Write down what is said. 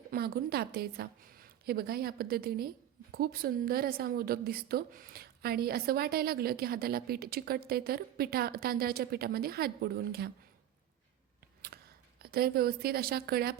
मागून दाब द्यायचा. हे बघा, या पद्धतीने खूप सुंदर असा मोदक दिसतो. आणि असं वाटायला लागलं की हाताला पीठ चिकटते तर तांदळाच्या पिठामध्ये हात बुडवून घ्या. तर व्यवस्थित अशा कळ्या.